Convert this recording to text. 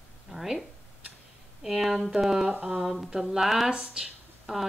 All right. And the last